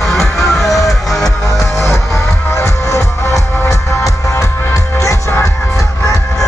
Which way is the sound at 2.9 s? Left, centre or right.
Left.